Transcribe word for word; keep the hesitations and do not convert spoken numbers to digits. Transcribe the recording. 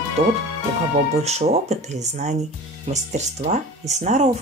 Тот, у кого больше опыта и знаний, мастерства и сноровки.